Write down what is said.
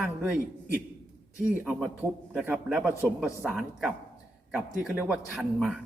างด้วยอิฐที่เอามาทุบนะครับ และผสมผสานกับที่เขาเรียกว่าชันมา